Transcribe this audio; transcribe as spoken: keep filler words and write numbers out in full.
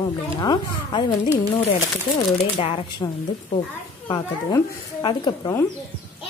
அப்படின்னா அது வந்து இன்னொரு இடத்துக்கு அதோடைய டைரக்ஷனை வந்து போ பார்க்குது. அதுக்கப்புறம்.